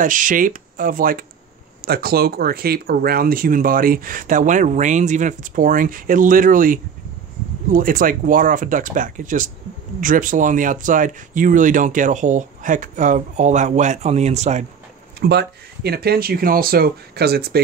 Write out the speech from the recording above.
That shape of like a cloak or a cape around the human body, that when it rains, even if it's pouring, it literally, it's like water off a duck's back. It just drips along the outside. You really don't get a whole heck of all that wet on the inside. But in a pinch, you can also, because it's